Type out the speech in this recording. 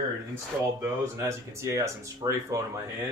And installed those, and as you can see, I got some spray foam in my hand.